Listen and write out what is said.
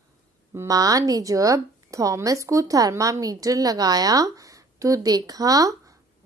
माँ ने जब थॉमस को थर्मामीटर लगाया तो देखा।